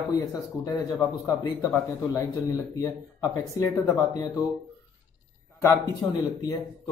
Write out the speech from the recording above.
कोई ऐसा स्कूटर है जब आप उसका ब्रेक दबाते हैं तो लाइट जलने लगती है, आप एक्सीलेटर दबाते हैं तो कार पीछे होने लगती है। तो।